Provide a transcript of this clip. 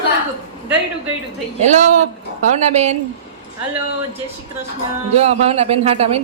ગયડું ગયડું થઈ ગયા. Hello Bhavnaben. Hello, જય શ્રી કૃષ્ણ. જો ભાવનાબેન હાટા.